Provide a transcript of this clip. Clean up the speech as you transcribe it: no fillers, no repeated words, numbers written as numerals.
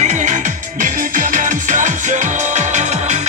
Như cho em sáng sớm.